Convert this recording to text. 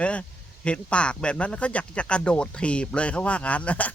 เห็นปากแบบนั้นแล้วก็อยากจะกระโดดถีบเลยเขาว่างั้น